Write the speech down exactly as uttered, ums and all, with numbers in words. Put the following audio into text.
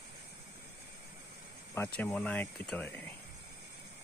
Pace mau naik tuh coy.